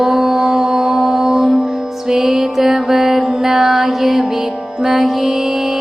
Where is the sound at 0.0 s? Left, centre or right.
Centre.